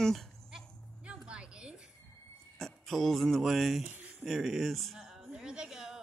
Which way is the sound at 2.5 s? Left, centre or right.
Centre.